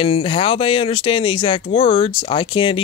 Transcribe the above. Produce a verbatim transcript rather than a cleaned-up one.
And how they understand the exact words, I can't.